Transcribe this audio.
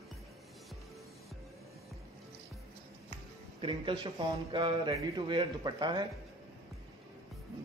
Crinkle chiffon का ready to where दुपट्टा है।